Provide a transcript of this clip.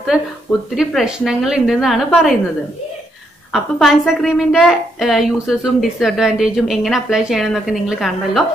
ഒത്തിരി പ്രശ്നങ്ങൾ ഉണ്ടെന്നാണ് പറയുന്നത്. അപ്പൊ പൈസ ക്രീമിന്റെ യൂസസും ഡിസഡ്വാൻറ്റേജും എങ്ങനെ അപ്ലൈ ചെയ്യണമെന്നൊക്കെ നിങ്ങൾ കണ്ടല്ലോ.